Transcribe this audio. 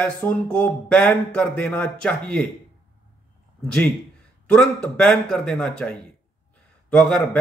लहसुन को बैन कर देना चाहिए जी, तुरंत बैन कर देना चाहिए। तो अगर